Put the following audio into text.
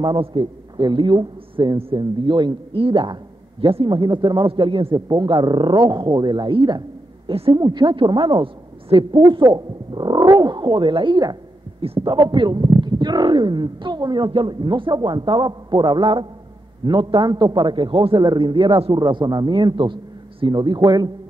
Hermanos, que Eliú se encendió en ira. Ya se imagina usted, hermanos, que alguien se ponga rojo de la ira. Ese muchacho, hermanos, se puso rojo de la ira. Estaba, pero ya reventó, mira, ya no se aguantaba por hablar, no tanto para que Job se le rindiera a sus razonamientos, sino, dijo él,